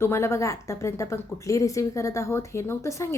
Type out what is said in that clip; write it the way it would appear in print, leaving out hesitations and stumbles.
तुम्हाला बघा, आत्तापर्यंत आपण कुठली रेसिपी करत आहोत हे नव्हतं सांगितलं.